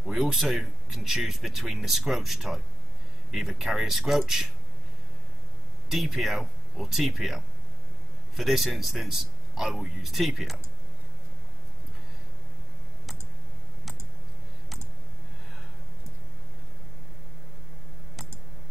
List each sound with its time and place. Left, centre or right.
0.0 s speech: centre
5.9 s speech: centre